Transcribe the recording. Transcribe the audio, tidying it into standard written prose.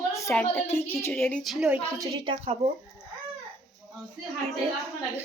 Santa থেকে খিচুড়ি এনেছিল, ওই খিচুড়িটা খাবো।